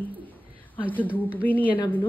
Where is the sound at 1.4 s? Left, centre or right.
Centre.